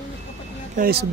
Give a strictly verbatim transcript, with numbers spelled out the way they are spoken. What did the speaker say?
Guys,